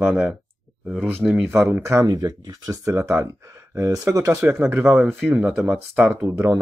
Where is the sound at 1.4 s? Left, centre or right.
Right.